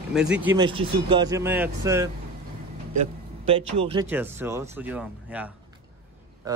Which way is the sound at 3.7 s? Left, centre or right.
Centre.